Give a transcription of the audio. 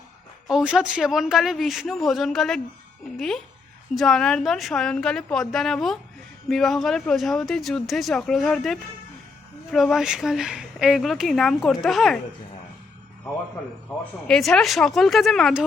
ঔষধ সেবনকালে বিষ্ণু, ভোজনকালে জনার্দন, শয়নকালে পদ্মনাভ, বিবাহকালে প্রজাপতি, যুদ্ধে চক্রধর দেব, প্রবাসকালে, এগুলো কি নাম করতে হয়? হ্যাঁ, খাওয়ার সময়। এছাড়া সকল কাজে মাধব।